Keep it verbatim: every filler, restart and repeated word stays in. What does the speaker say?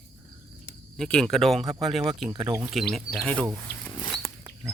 นี่กิ่งกระโดงครับก็เรียกว่ากิ่งกระโดงกิ่งนี้เดี๋ยวให้ดู